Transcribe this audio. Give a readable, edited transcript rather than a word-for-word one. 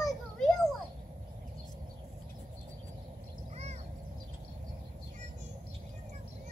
Like a real one.